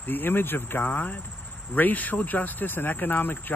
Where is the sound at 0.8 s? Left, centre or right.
Left.